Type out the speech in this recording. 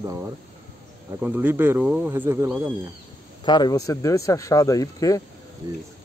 Da hora. Aí quando liberou, reservei logo a minha. Cara, e você deu esse achado aí porque Isso.